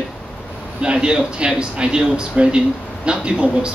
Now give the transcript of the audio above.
The idea of tech is idea of spreading, not people web.